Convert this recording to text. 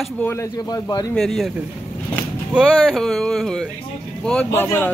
Ball है, इसके बाद बारी मेरी है फिर। ओए होए ओए होए, बहुत बाबर।